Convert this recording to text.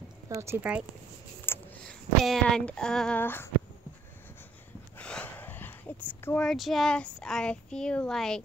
A little too bright. And it's gorgeous. I feel like